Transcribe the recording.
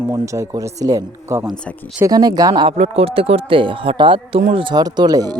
মন জয় করেছিলেন গগন সাকি। সেখানে গান আপলোড করতে করতে হঠাৎ তুমুল ঝড় তোলে।